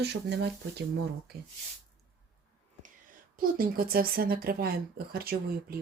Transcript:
Щоб не мати потім мороки. Плотненько це все накриваємо харчовою плівкою.